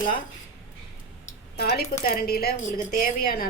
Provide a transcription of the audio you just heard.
தாளிப்பு கரண்டியில் உங்களுக்கு தேவையான